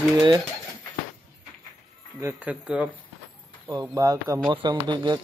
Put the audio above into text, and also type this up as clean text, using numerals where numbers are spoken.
ये देख सकते हो आप, और बाहर का मौसम भी देख।